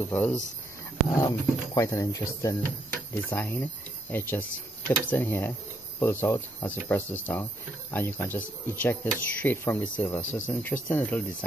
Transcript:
Servers. Quite an interesting design. It just clips in here, pulls out as you press this down, and you can just eject it straight from the server. So it's an interesting little design.